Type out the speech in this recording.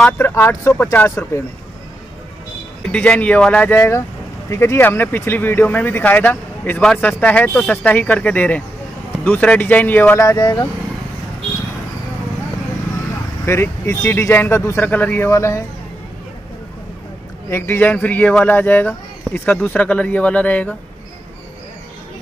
मात्र 850 रुपये में। डिजाइन ये वाला आ जाएगा, ठीक है जी। हमने पिछली वीडियो में भी दिखाया था, इस बार सस्ता है तो सस्ता ही करके दे रहे हैं। दूसरा डिजाइन ये वाला आ जाएगा, फिर इसी डिजाइन का दूसरा कलर ये वाला है। एक डिजाइन फिर ये वाला आ जाएगा, इसका दूसरा कलर ये वाला रहेगा।